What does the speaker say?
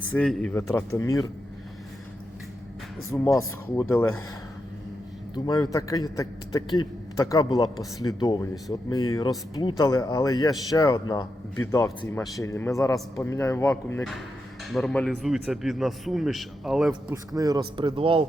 Цей і витратомір з ума сходили. Думаю, така була послідовність. От ми її розплутали, але є ще одна біда в цій машині. Ми зараз поміняємо вакуумник, нормалізується бідна суміш, але впускний розпредвал.